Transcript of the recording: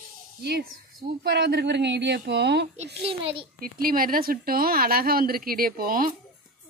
ஏ சூப்பராக வந்திருக்கு பாருங்க இடியப்பம். இட்லி மாதிரி. இட்லி மாதிரி தான் சுட்டோம். அழகாக வந்திருக்கு இடியப்பம்.